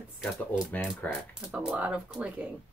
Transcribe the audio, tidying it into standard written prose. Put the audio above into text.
Got the old man crack. That's a lot of clicking.